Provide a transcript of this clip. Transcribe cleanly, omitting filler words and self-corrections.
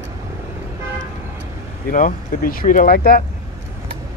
You know, to be treated like that.